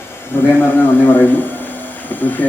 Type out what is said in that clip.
ഹൃദയം നിറഞ്ഞ നന്ദി പറയുന്നു. തീർച്ചയായും.